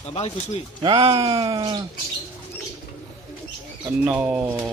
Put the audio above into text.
Gampang Gus kuwi. Ah. Kena.